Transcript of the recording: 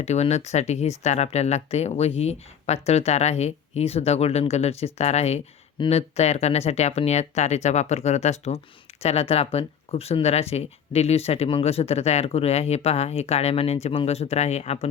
व नथसाठी हीच तार आपल्याला लागते व ही पातळ तार आहे, ही सुद्धा गोल्डन कलरचीच तार आहे. नथ तयार करण्यासाठी आपण या तारेचा वापर करत असतो. चला तर आपण खूप सुंदर असे डेली यूजसाठी मंगळसूत्र तयार करूया. हे पहा, हे काळ्या मण्यांचे मंगळसूत्र आहे. आपण.